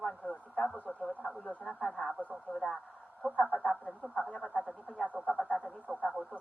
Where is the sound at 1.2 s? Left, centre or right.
Centre.